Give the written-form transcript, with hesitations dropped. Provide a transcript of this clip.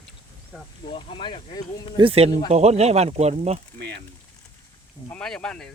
ครับบัวเขามาจากไอ้ภูมิ คือเส้นประคนใช้บ้านกวดบ่ แมน เขามาจากบ้านไหน